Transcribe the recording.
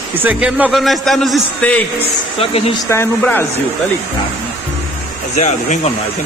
Isso aqui é melhor quando nós tá nos States. Só que a gente tá no Brasil, tá ligado, né? Rapaziada, vem com nós, vem.